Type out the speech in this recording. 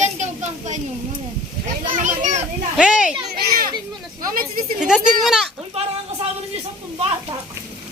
Wait! Mama, Si Dustin muna. Uy, parang ang kasama ninyo 10 bata.